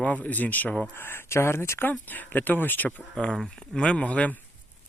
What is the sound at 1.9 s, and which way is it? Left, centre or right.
Speech, left.